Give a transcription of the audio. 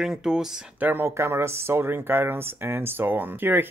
Tools, thermal cameras, soldering irons and so on. Here I